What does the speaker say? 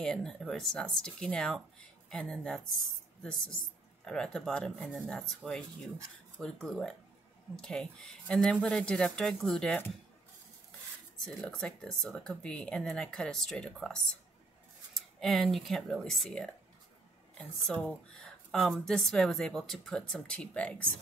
In where it's not sticking out, and then this is right at the bottom, and then that's where you would glue it. Okay, and then what I did after I glued it, so it looks like this, so that could be, and then I cut it straight across, and you can't really see it. And so this way I was able to put some tea bags.